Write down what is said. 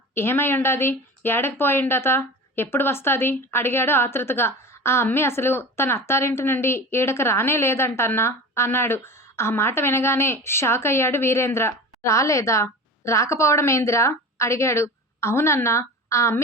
ఏమై ఉండాది? ఏడకపోయిండత? ఎప్పుడు వస్తాది? అడిగాడు ఆతృతగా. ఆ అమ్మి అసలు తన అత్తారింటి నుండి ఈడకు రానే లేదంటన్నా అన్నాడు. ఆ మాట వినగానే షాక్ అయ్యాడు వీరేంద్ర. రాలేదా? రాకపోవడమేందిరా? అడిగాడు. అవునన్నా, ఆ అమ్మి.